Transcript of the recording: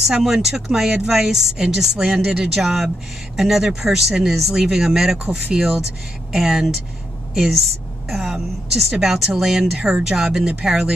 Someone took my advice and just landed a job. Another person is leaving a medical field and is just about to land her job in the paralegal.